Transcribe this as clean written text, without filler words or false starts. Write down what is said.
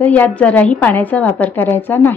यात जराही पाण्याचा वापर करायचा नाही.